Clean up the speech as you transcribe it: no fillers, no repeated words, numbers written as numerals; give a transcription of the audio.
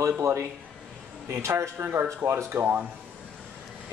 Really bloody. The entire Sternguard squad is gone.